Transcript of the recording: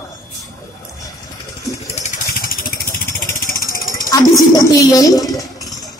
Abhijith TL.